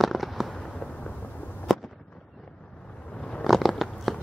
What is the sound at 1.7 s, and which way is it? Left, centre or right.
Fireworks, centre.